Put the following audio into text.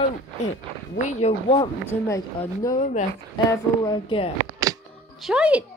We don't want to make another mess ever again. Giant.